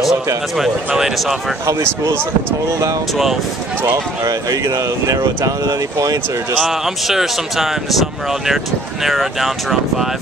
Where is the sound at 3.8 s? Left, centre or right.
Right.